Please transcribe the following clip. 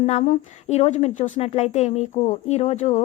ఈరోజు మీరు చూసినట్లయితే మీకు ఈరోజు.